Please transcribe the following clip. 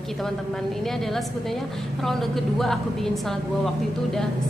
Teman-teman, ini adalah sebetulnya ronde kedua aku bikin salad buah. Waktu itu udah.